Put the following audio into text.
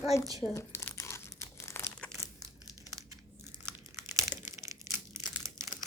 Açıyorum.